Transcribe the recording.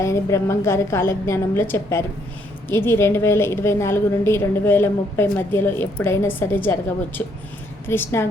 బ్రహ్మంగారు కాలజ్ఞానంలో చెప్పారు. ఇది 2024 నుండి 2030 మధ్యలో ఎప్పుడైనా సరే జరగవచ్చు. కృష్ణా.